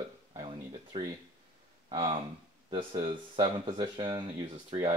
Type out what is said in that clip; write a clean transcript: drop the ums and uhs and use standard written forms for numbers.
I only needed 3. This is 7 position. It uses 3